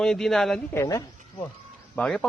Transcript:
Yung dinalan ni keni, e. Wa. Bagay pa.